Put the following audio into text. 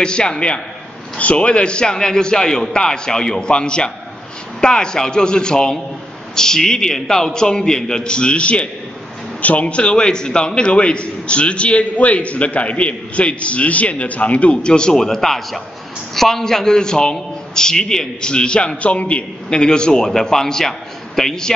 向量，所谓的向量就是要有大小有方向，大小就是从起点到终点的直线，从这个位置到那个位置，直接位置的改变，所以直线的长度就是我的大小。方向就是从起点指向终点，那个就是我的方向。等一下。